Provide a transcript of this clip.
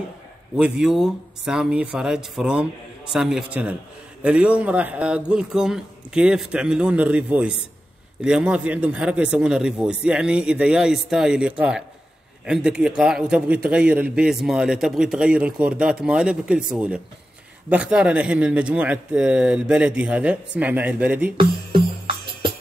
With you سامي فرج from سامي F Channel. اليوم راح أقول لكم كيف تعملون ال revoice. اللي ما في عندهم حركة يسوون ال revoice، يعني إذا جاي style إيقاع، عندك إيقاع وتبغي تغير ال bass ماله، تبغي تغير الكوردات ماله بكل سهولة. بختار أنا الحين من مجموعة البلدي هذا، اسمع معي البلدي.